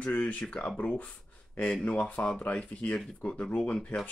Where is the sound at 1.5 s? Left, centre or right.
Left.